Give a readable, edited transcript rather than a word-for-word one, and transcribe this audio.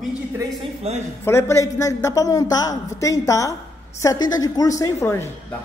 23 sem flange. Falei pra ele que dá pra montar, vou tentar 70 de curso sem flange. Dá.